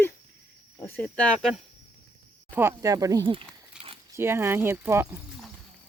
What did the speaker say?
เอาเสตากัน เพาะจ้าบัดนี้ เชียร์หาเห็ดเพาะ